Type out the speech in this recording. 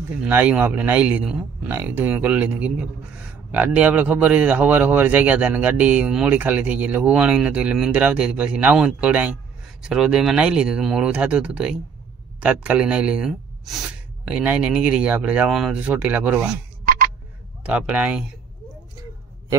નાહ્યું આપણે, નાહી લીધું, નાહી ધોયું કરી લીધું. કેમ કે ગાડી આપણે ખબર હતી, સવારે સવારે જાગ્યા હતા અને ગાડી મોડી ખાલી થઈ ગઈ, એટલે હુવાણું નહોતું, એટલે નીંદર આવતી હતી. પછી નાહવું જ પડે. અહીં સર્વોદયમાં નાહી લીધું હતું, મોડું થતું હતું તો અહીં તાત્કાલિક નાહી લીધું. પછી નાહીને નીકળી ગયા. આપણે જવાનું હતું ચોટીલા ભરવા. તો આપણે અહીં.